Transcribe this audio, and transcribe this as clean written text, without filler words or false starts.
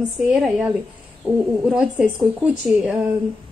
Atmosfera, jeli, u roditeljskoj kući.